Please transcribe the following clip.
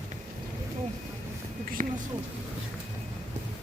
어, 이렇게 신났어.